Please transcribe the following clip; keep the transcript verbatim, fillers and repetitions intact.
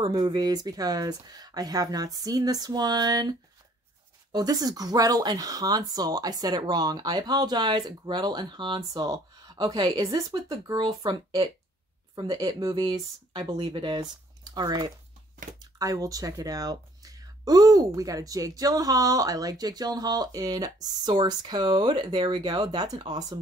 Movies because I have not seen this one. Oh, this is Gretel and Hansel. I said it wrong. I apologize. Gretel and Hansel. Okay, is this with the girl from It, from the It movies? I believe it is. All right. I will check it out. Ooh, we got a Jake Gyllenhaal. I like Jake Gyllenhaal in Source Code. There we go. That's an awesome